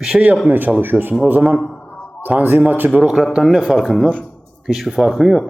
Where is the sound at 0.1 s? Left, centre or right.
Centre.